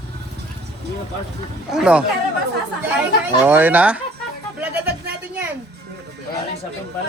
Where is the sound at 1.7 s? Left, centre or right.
Centre.